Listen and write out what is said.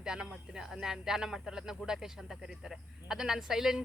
ಧ್ಯಾನ ಮಾಡ್ತೀನಿ, ನಾನು ಧ್ಯಾನ ಮಾಡ್ತಾರಲ್ಲ, ಅದನ್ನ ಗುಡಾಕೇಶ ಅಂತ ಕರೀತಾರೆ. ಅದು ನಾನು ಸೈಲೆಂಟ್.